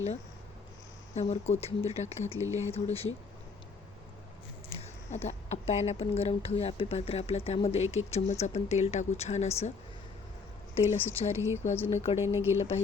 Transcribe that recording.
त्यावर कोथिंबीर घातलेली आहे थोडीशी. आता पॅन आपण गरम ठेवूया, आप्पे पात्र आपला, त्यामध्ये एक एक चम्मच आपण तेल टाकू. छान असं तेल असं चारही बाजूने कडेने गेलं पाहिजे.